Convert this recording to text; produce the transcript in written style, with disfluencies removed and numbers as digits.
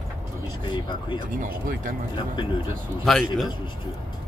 Og vi skal evakuere Det ligner overhovedet ikke Danmark. Eller benytte Nej, vel? sikkerhedsudstyr.